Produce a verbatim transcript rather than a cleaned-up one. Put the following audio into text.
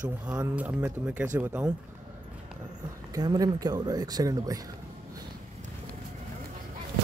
चौहान, अब मैं तुम्हें कैसे बताऊं, कैमरे में क्या हो रहा है, एक सेकंड भाई।